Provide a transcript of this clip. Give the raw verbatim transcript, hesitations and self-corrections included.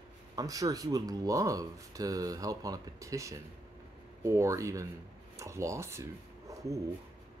I'm sure he would love to help on a petition or even a lawsuit. Ooh.